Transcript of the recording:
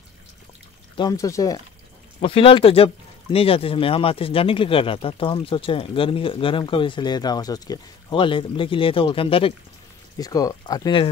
तो हम सोचे, और फिलहाल तो जब नहीं जाते समय हम आते जाने के लिए कर रहा था, तो हम सोचे गर्म का वजह से ले रहा होगा सोच के होगा, लेकिन लेता बोल के हम डायरेक्ट इसको आदमी का।